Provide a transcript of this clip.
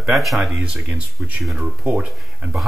Batch IDs against which you're going to report, and behind